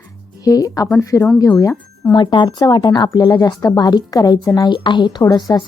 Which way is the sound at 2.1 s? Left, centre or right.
Left.